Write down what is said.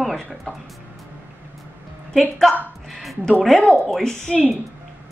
美味しかった。結果、どれも美味しい。